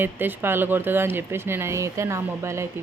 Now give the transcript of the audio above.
ఎత్తేసి పగల కొడుతుందో అని చెప్పేసి నేను అయితే నా మొబైల్ అయితే.